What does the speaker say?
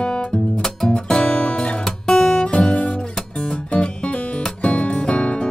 (no speech)